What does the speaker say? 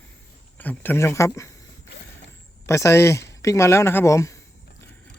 ครับท่านผู้ชมครับ ไปใส่พริกมาแล้วนะครับผม